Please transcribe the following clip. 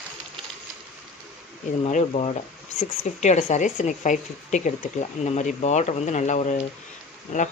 இது மாதிரி ஒரு பார்டர். 650ஓட சாரீஸ் இன்றைக்கி 550க்கு எடுத்துக்கலாம். இந்த மாதிரி பார்டர் வந்து நல்லா ஒரு நல்லா.